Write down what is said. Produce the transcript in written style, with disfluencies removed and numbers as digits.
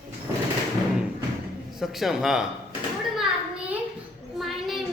सक्षम, हां. Good morning. My name.